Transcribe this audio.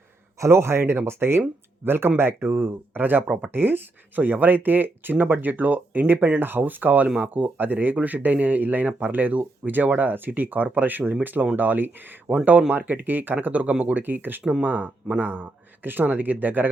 Hello, hi అండి, నమస్తే. Welcome back to Raza Properties. So ఎవరైతే చిన్న బడ్జెట్లో ఇండిపెండెంట్ హౌస్ కావాలి మాకు, అది రేకుల షెడ్ అయిన ఇల్లు అయినా పర్లేదు, విజయవాడ సిటీ కార్పొరేషన్ లిమిట్స్లో ఉండాలి, వన్ టౌన్ మార్కెట్కి, కనకదుర్గమ్మ గుడికి, కృష్ణమ్మ మన కృష్ణానదికి దగ్గరగా.